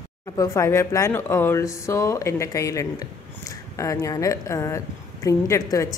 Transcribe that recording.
അപ്പോൾ 5 year plan also എന്റെ കയ്യിലുണ്ട്. ഞാൻ പ്രിന്റ് എടുത്ത് വെച്ച.